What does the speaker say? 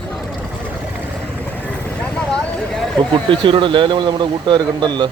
ഇപ്പോൾ കുട്ടിച്ചൂരുടെ ലേലം നമ്മുടെ കൂട്ടുകാർ കണ്ടല്ലോ.